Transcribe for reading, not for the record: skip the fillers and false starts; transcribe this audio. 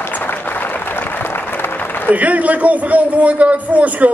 Redelijk onverantwoord uit Voorschoten.